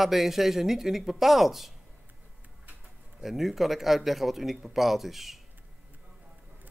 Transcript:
B en C zijn niet uniek bepaald. En nu kan ik uitleggen wat uniek bepaald is.